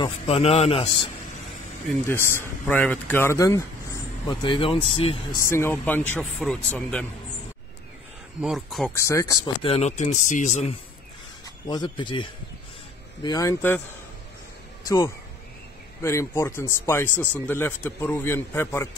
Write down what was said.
Of bananas in this private garden, but I don't see a single bunch of fruits on them. More coccyx, but they are not in season. What a pity. Behind that, two very important spices. On the left, the Peruvian pepper.